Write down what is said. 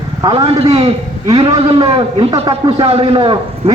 అలాంటిది ఈ రోజుల్లో ఇంత తక్కువ శాలరీలో.